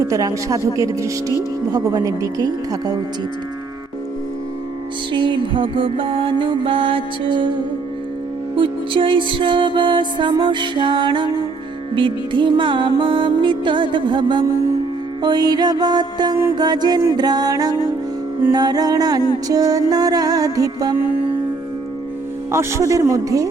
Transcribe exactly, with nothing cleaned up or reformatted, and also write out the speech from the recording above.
সুতরাং সাধকের দৃষ্টি ভগবানের দিকেই থাকা উচিত। শ্রী ভগবানুবাচ, উচ্চৈঃশ্রবসমস্যাণং বিদ্ধি মামৃতদ্ভবম ঐরাবতং গজেন্দ্রাণং নরাণাঞ্চ নরাধিপম। অশ্বদের মধ্যে।